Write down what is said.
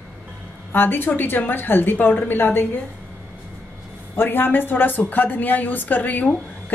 आधी छोटी चम्मच हल्दी पाउडर मिला देंगे। और यहाँ मैं थोड़ा सूखा धनिया यूज़ कर रही हूँ।